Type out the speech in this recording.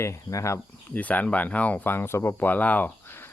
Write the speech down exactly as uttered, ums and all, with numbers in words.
นะครับ อีสานบ้านเฮาฟังสปปลาว